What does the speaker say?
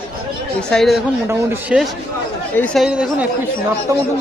এই সাইডে দেখুন মোটামুটি শেষ। এই সাইডে দেখুন এক পিস নাপ্তা মতন।